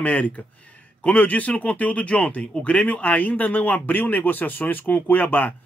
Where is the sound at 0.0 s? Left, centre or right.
Left.